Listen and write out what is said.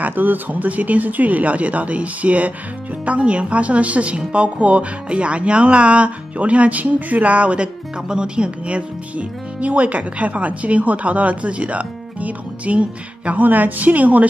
都是从这些电视剧里了解到的一些，就当年发生的事情，包括爷娘啦，就屋里向亲眷啦，会得讲拨侬听的搿眼事体。因为改革开放，70后淘到了自己的第一桶金，然后呢，70后的。